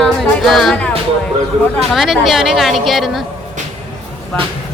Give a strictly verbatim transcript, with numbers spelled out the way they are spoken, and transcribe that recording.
ആ. അവനെന്തി അവനെ കാണിക്കായിരുന്നു.